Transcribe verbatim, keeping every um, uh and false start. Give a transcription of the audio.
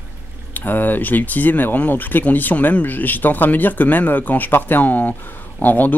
Euh, je l'ai utilisé mais vraiment dans toutes les conditions. Même j'étais en train de me dire que même quand je partais en, en rando.